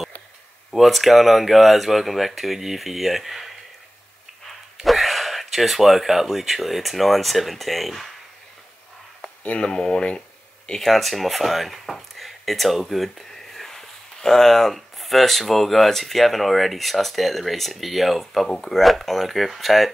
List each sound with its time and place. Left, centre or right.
0.7 s speech: centre
4.7 s speech: centre
9.6 s speech: centre
10.7 s speech: centre